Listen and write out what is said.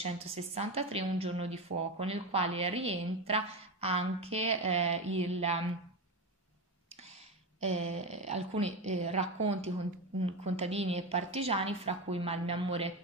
1963 Un giorno di fuoco, nel quale rientra anche alcuni racconti contadini e partigiani, fra cui Ma il mio amore è